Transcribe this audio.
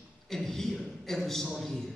And heal every soul here.